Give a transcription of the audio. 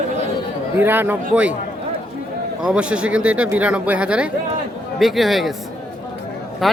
92। অবশেষে কিন্তু এটা 92,000-এ বিক্রি হয়ে গেছে।